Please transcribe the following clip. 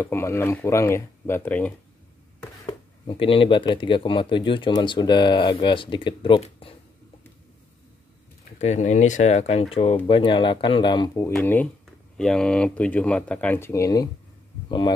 3,6 kurang ya baterainya. Mungkin ini baterai 3,7 cuman sudah agak sedikit drop. Oke, nah ini saya akan coba nyalakan lampu ini yang 7 mata kancing ini.